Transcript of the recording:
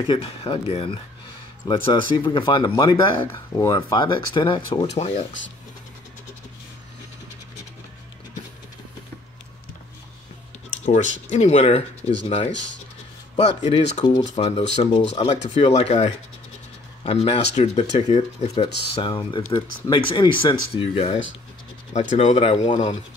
Ticket again. Let's see if we can find a money bag or a 5x, 10x, or 20x. Of course, any winner is nice, but it is cool to find those symbols. I like to feel like I mastered the ticket, if that makes any sense to you guys. I like to know that I won on